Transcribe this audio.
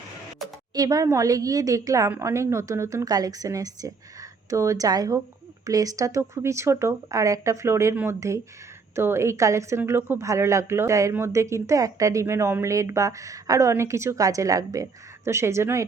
এবার মলে গিয়ে দেখলাম অনেক নতুন নতুন কালেকশন এসছে। তো যাই হোক, প্লেসটা তো খুবই ছোট আর একটা ফ্লোরের মধ্যেই, তো এই কালেকশানগুলো খুব ভালো লাগলো। এর মধ্যে কিন্তু একটা ডিমের অমলেট বা আরও অনেক কিছু কাজে লাগবে, তো সেই জন্য।